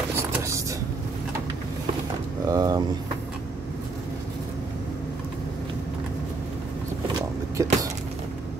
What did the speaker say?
Let's test. Let's put on the kit.